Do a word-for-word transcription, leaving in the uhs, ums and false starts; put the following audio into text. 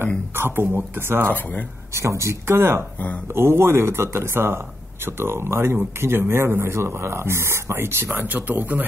カポ持ってさ、カポね。しかも実家だよ、うん。大声で歌ったりさ、ちょっと周りにも近所に迷惑になりそうだから、まあ一番ちょっと奥の